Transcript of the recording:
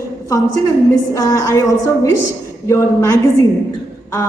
Function. And Miss, I also wish your magazine.